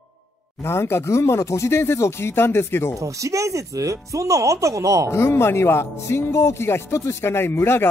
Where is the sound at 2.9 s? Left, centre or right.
Right.